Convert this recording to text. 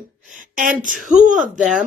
And two of them